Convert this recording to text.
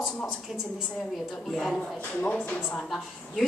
And lots of kids in this area that would benefit from all things like that.